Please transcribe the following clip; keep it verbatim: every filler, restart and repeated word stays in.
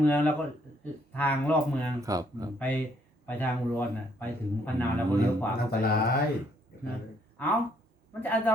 มืองแล้วก็ ทางรอบเมือง ครับครับ ไปไปทางอุดรน่ะไปถึงพะนาวแล้วก็เลี้ยวขวา อันตราย นะ เอามันจะอันต